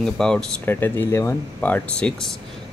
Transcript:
About Strategy 11 Part 6.